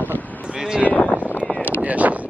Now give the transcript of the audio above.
Me too. Yeah, she's.